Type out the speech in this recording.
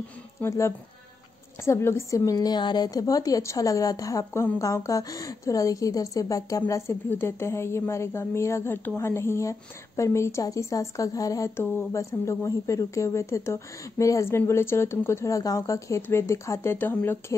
मतलब सब लोग इससे मिलने आ रहे थे, बहुत ही अच्छा लग रहा था। आपको हम गांव का थोड़ा देखिए इधर से बैक कैमरा से व्यू देते हैं। ये हमारे गाँव, मेरा घर तो वहाँ नहीं है पर मेरी चाची सास का घर है, तो बस हम लोग वहीं पे रुके हुए थे। तो मेरे हस्बैंड बोले चलो तुमको थोड़ा गांव का खेत वेत दिखाते हैं, तो हम लोग खेत।